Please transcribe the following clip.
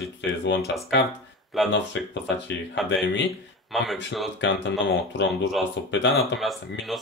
Tutaj złącza SCART dla nowszych postaci HDMI. Mamy przelotkę antenową, którą dużo osób pyta, natomiast minus.